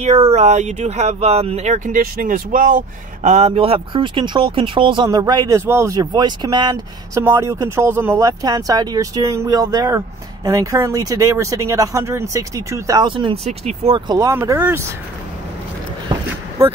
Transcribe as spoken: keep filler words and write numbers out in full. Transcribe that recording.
Here, uh, you do have um, air conditioning as well. Um, you'll have cruise control controls on the right, as well as your voice command, some audio controls on the left-hand side of your steering wheel there. And then currently today we're sitting at a hundred sixty-two thousand sixty-four kilometers. We're